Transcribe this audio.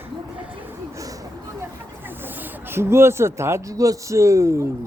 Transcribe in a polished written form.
죽었어, 다 죽었어.